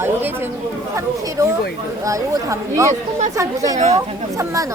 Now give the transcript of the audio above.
아, 요게 지금 3kg, 아, 요거 담은 거 3kg 3만.